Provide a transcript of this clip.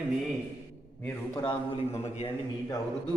මේ රූප රාමු වලින් මම කියන්නේ මීට අවුරුදු.